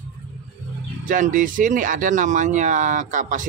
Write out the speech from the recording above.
Dan di sini ada namanya kapasitor.